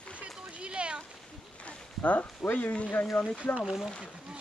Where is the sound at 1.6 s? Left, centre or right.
Left.